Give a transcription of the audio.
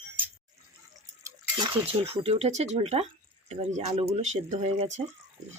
মাছের ঝোল ফুটে উঠেছে ঝোলটা। এবার এই যে আলুগুলো সেদ্ধ হয়ে গেছে।